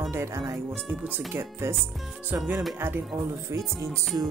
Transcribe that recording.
And I was able to get this. So I'm going to be adding all of it into